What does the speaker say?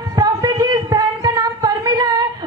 Profit जी, इस बहन का नाम परमिला है।